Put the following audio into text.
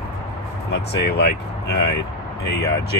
Let's say like a